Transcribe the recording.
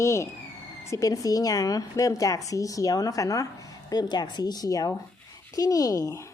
สิเป็นสีหยังเริ่มจากสีเขียวเนาะค่ะเนาะเริ่มจากสีเขียว ที่นี่